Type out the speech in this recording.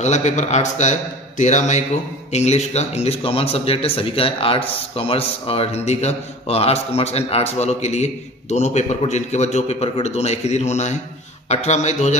अगला paper arts का है 13 मई को, इंग्लिश का, English common subject है सभी का है, आर्ट्स कॉमर्स और हिंदी का, और arts commerce and arts वालों के लिए दोनों पेपर कोड, जिनके बाद जो पेपर कोड दोनों एक ही दिन होना है। 18 मई 2000।